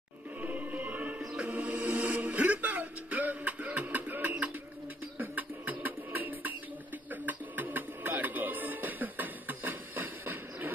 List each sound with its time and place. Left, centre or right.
0.4 s music: right
1.2 s music: centre; by 10.7 s right